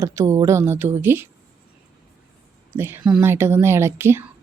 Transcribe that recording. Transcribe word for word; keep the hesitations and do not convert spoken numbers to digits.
പുറത്തൂടെ ഒന്ന് തൂകി നന്നായിട്ടതൊന്ന് ഇളക്കി.